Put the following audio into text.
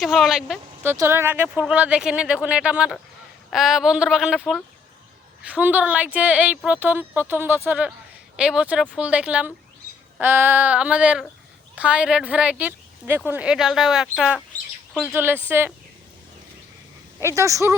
ভালো লাগবে। তো চলেন আগে ফুলগুলো দেখে নিই। দেখুন, এটা আমার বন্ধুর বাগানের ফুল, সুন্দর লাগছে। এই প্রথম প্রথম বছর, এই বছরে ফুল দেখলাম আমাদের থাই রেড ভ্যারাইটির। দেখুন, এই ডালটাও একটা ফুল চলে এসছে। এই তো শুরু।